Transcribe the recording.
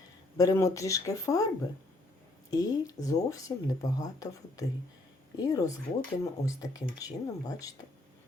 Беремо трішки фарби і зовсім небагато води. І розводимо ось таким чином, бачите?